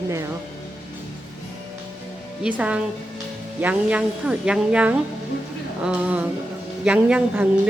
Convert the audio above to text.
네요. 이상 양양 방면.